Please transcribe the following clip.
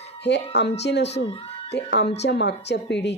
हे आमचे नसून ते आमच्या मागच्या पिढी.